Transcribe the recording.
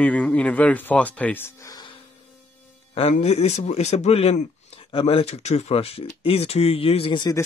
Moving in a very fast pace. And it's a brilliant electric toothbrush. Easy to use. You can see this.